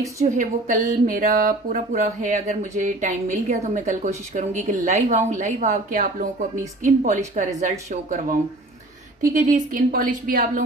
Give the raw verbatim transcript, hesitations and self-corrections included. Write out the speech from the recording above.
Next जो है वो कल मेरा पूरा पूरा है, अगर मुझे टाइम मिल गया तो मैं कल कोशिश करूंगी कि लाइव आऊँ, लाइव आके आप लोगों को अपनी स्किन पॉलिश का रिजल्ट शो करवाऊँ। ठीक है जी, स्किन पॉलिश भी आप लोगों।